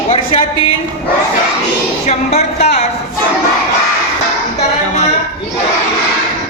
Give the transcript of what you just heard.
वर्षातील 100 तास इतरांना.